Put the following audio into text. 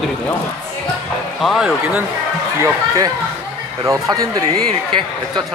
들이네요. 아, 여기는 귀엽게 여러 사진들이 이렇게 액자처럼.